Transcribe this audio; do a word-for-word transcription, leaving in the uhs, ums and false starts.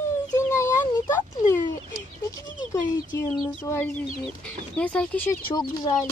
Senin ayağın ne tatlı. Ne küçücük ayacığınız var sizin. Neyse arkadaşlar, çok güzel.